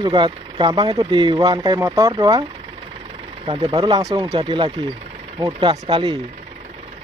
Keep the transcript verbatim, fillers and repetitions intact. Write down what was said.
Juga gampang itu di One Kai Motor doang. Ganti baru langsung jadi lagi. Mudah sekali.